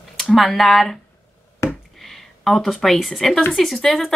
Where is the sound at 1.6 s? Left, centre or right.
Left.